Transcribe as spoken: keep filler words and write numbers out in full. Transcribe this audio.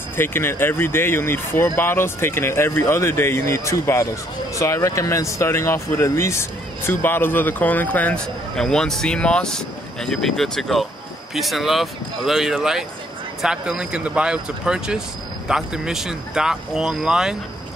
Taking it every day, you'll need four bottles. Taking it every other day, you need two bottles. So I recommend starting off with at least two bottles of the colon cleanse and one sea moss, and you'll be good to go. Peace and love. I love you to light. Tap the link in the bio to purchase. Doctor Mission dot online.